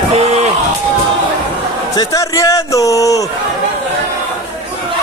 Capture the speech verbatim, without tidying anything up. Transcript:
Se está riendo.